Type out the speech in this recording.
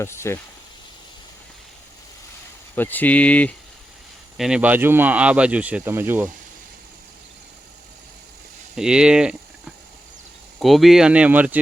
છે. પછી એની બાજુમાં આ બાજુ છે, તમે જુઓ, એ કોબી અને મરચી.